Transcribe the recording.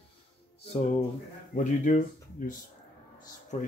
So what do you do? You spray.